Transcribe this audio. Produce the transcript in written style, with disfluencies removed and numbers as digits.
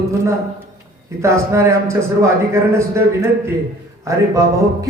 बंधूंना, इथं असणाऱ्या आमच्या सर्व अधिकाऱ्यांना सुद्धा विनंती आहे, अरे बाबा हो.